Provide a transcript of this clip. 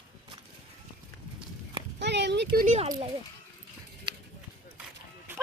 আমার এমনি চুলই ভালো লাগে।